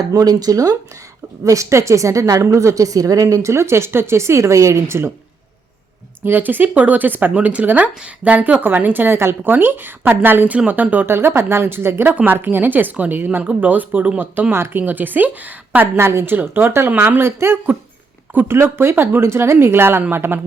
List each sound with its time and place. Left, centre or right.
0.0 s speech: right
1.5 s a woman's voice: right
6.2 s a woman's voice: right
16.0 s speech: right